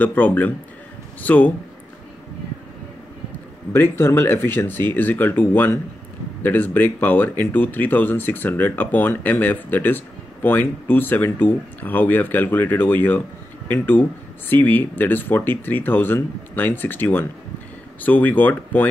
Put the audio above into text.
The problem. So brake thermal efficiency is equal to 1, that is brake power, into 3600 upon MF, that is 0.272, how we have calculated over here, into CV, that is 43,961. So we got